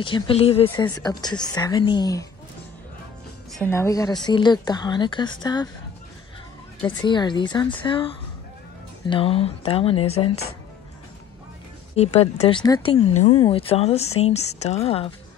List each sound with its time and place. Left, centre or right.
0.0 s speech: centre
0.7 s a woman's voice: centre
3.5 s a woman's voice: centre
7.0 s a woman's voice: centre
9.1 s speech: left
11.9 s speech: left